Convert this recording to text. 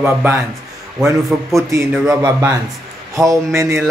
Rubber bands. When we put in the rubber bands, how many